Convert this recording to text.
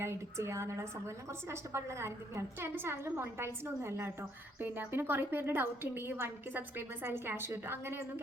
Edit ചെയ്യുക എന്നുള്ള സംഭവം എല്ലാം കുറച്ച് കഷ്ടപ്പാടുള്ള കാര്യം തന്നെയാണ്. പക്ഷേ എന്റെ ചാനൽ മോണിറ്റൈസ്ഡ് ഒന്നും അല്ല കേട്ടോ. പിന്നെ കുറേ പേരുടെ ഡൗട്ട് ഉണ്ട്, ഈ 1K subscribers ആയാലും ക്യാഷ് കിട്ടും, അങ്ങനെയൊന്നും.